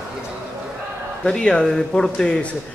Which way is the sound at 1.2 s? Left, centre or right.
Centre.